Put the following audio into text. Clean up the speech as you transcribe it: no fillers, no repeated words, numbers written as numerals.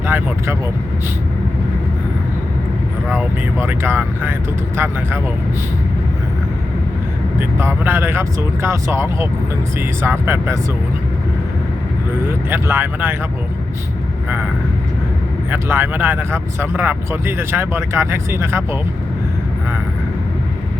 ได้หมดครับผม เรามีบริการให้ทุกๆท่านนะครับผม ติดต่อมาได้เลยครับ 0926143880 หรือ add ไลน์มาได้ครับผม add ไลน์มาได้นะครับสำหรับคนที่จะใช้บริการแท็กซี่นะครับผม